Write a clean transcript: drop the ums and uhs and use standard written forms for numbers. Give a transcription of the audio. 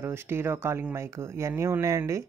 Stereo calling mic ఇవన్నీ ఉన్నాయండి.